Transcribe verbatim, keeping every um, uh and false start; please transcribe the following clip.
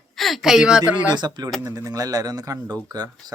കൈ മാത്രം. Videos upload ചെയ്യുന്നുണ്ട്, നിങ്ങളെല്ലാവരും ഒന്ന് കണ്ടു നോക്കുക.